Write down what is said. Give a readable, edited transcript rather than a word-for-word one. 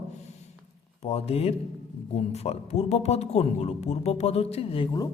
পদের গুণফল। পূর্বপদ কোনগুলো? পূর্বপদ হচ্ছে যেগুলো।